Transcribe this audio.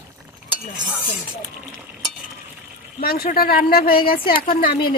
মাংসটা রান্না হয়ে গেছে, এখন নামিয়ে নেব।